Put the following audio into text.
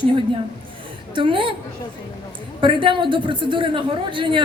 Дня. Тому перейдемо до процедури нагородження.